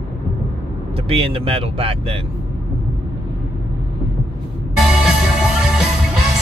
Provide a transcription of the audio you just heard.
To be into metal back then.